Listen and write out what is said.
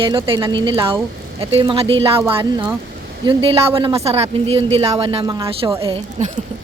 Yellow tayo naninilaw. Ito yung mga dilawan, no? Yung dilawan na masarap, hindi yung dilawan na mga shoe.